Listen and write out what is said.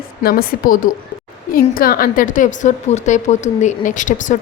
నమసిపోదు. ఇంకా అంతటితో episode పూర్తయిపోతుంది. Next episode.